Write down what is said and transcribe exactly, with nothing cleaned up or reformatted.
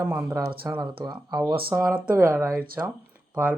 മന്ത്രാർച്ചന നടത്തുക. അവസാനത്തെ വ്യാഴാഴ്ച പാൽ.